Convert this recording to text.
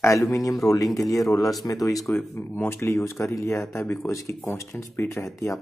Aluminium rolling के लिए rollers में तो इसको मोस्टली यूज कर ही लिया जाता है, because इसकी कांस्टेंट स्पीड रहती है।